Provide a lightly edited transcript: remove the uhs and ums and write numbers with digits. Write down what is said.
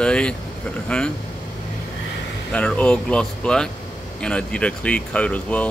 At home. Done it all gloss black, and I did a clear coat as well.